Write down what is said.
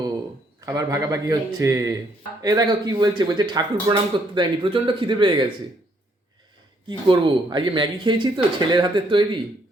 খাবার ভাগাভাগি হচ্ছে। এ দেখো কি বলছে, বলছে ঠাকুর প্রণাম করতে দেয়নি, প্রচন্ড খিদে পেয়ে গেছে। কি করব, আজকে ম্যাগি খেয়েছি তো ছেলের হাতের তৈরি।